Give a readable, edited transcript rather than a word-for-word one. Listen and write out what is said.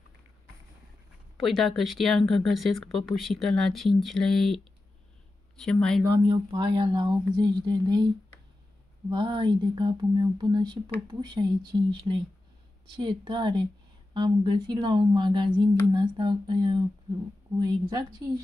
Păi dacă știam că găsesc păpușică la 5 lei, ce mai luam eu pe aia la 80 de lei? Vai de capul meu, până și păpușa e 5 lei. Ce tare! Am găsit la un magazin din asta cu exact 5.